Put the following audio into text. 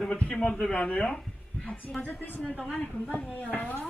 뭐 튀김 만두 안 해요? 같이 먼저 드시는 동안에 금방 해요.